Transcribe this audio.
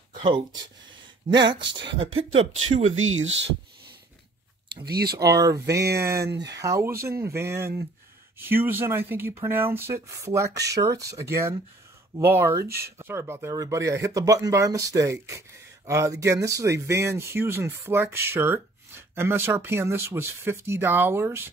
Coat. Next, I picked up two of these. These are Van Heusen, I think you pronounce it, flex shirts. Again, large. Sorry about that, everybody. I hit the button by mistake. Again, this is a Van Heusen flex shirt. MSRP on this was $50.